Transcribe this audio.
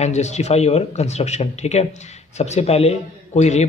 And justify your construction. ठीक है, सबसे पहले कोई रे।